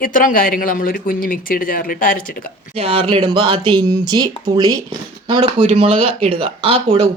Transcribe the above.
ഇത്രയും കാര്യങ്ങൾ നമ്മളൊരു കുഞ്ഞ് മിക്സിയുടെ ജാറിലിട്ട് അരച്ചെടുക്കാം. ജാറിലിടുമ്പോൾ അത് ഇഞ്ചി, പുളി, നമ്മുടെ കുരുമുളക് ഇടുക. ആ കൂടെ.